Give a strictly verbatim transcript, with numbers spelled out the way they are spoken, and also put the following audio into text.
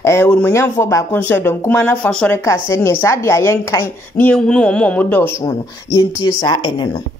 Ɛɛ onimonyamfoɔ Baako nso ɛdɔm kuma n'afa sɔre kaa sɛ neɛ saa deɛ a yɛnkan ne yɛnhunu wɔn a wɔn dɔɔso no, yɛntie saa ɛne no.